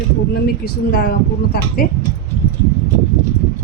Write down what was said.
पूर्ण मी किसून पूर्ण टाकते.